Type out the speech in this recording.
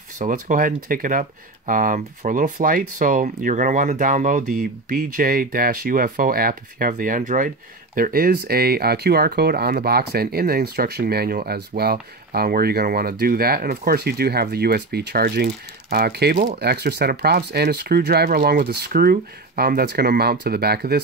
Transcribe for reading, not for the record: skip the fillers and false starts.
So let's go ahead and take it up for a little flight. So you're going to want to download the BJ-UFO app if you have the Android. There is a QR code on the box and in the instruction manual as well, where you're going to want to do that. And of course, you do have the USB charging cable, extra set of props, and a screwdriver along with a screw that's going to mount to the back of this.